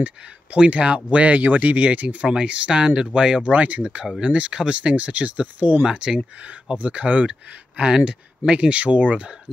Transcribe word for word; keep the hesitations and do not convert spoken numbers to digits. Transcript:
Point out where you are deviating from a standard way of writing the code. And this covers things such as the formatting of the code and making sure of